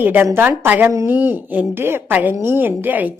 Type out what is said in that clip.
இடம்தான் பழனி என்று அழைக்கிறார்.